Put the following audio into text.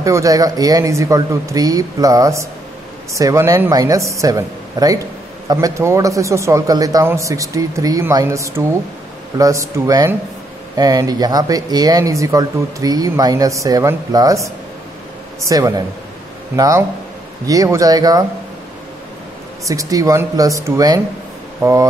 पे हो जाएगा a n is equal to 3 plus 7n minus 7, right. अब मैं थोड़ा सा इसको सॉल्व कर लेता हूँ, 63 minus 2 plus 2n and यहाँ पे a n is equal to 3 minus 7 plus 7n। Now ये हो जाएगा 61 प्लस 2n और।